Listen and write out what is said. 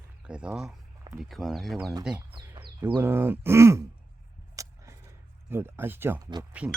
그래서 이제 교환을 하려고 하는데, 요거는 이거 아시죠? 이거 핀.